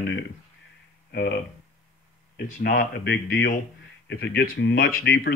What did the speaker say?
New. It's not a big deal. If it gets much deeper